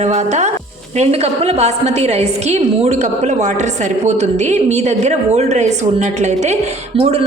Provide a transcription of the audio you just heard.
తర్వాత 2 కప్పుల బాస్మతి రైస్కి 3 కప్పుల వాటర్ సరిపోతుంది. మీ దగ్గర ఓల్డ్ రైస్ ఉన్నట్లయితే 3.